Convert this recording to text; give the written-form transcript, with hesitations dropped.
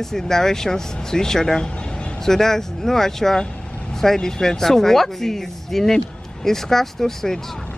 In directions to each other. So that's no actual side effect. So what is the name? It's castor seed.